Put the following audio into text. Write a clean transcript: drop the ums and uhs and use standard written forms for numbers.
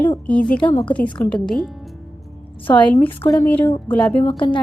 ఈజీగా మొక్క తీసుకుంటుంది. సాయిల్ మిక్స్ కూడా మీరు గులాబీ మొక్కను.